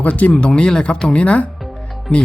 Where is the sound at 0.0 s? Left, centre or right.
Left.